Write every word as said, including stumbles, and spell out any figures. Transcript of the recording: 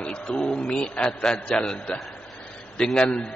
Itu mi'ata jaldah, dengan.